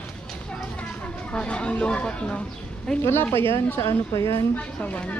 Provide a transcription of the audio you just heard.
Parang ang lungkot, no? Ay, Wala pa yan. Sa ano pa yan? Sa 1.